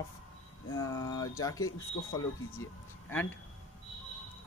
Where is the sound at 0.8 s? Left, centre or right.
Centre.